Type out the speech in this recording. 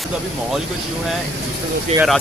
तो अभी माहौल कुछ यूँ है, दूसरे दोस्त के घर।